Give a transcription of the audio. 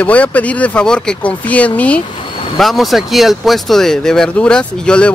Le voy a pedir de favor que confíe en mí. Vamos aquí al puesto de verduras y yo le